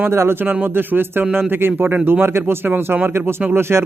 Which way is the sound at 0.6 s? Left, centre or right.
Right.